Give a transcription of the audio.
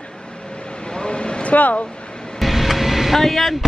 12. Ayan.